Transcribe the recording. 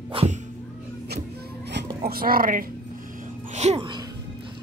Oh, sorry.